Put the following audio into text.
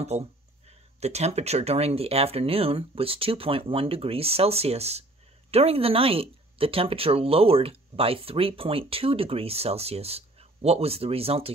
The temperature during the afternoon was 2.1 degrees Celsius. During the night, the temperature lowered by 3.2 degrees Celsius. What was the resulting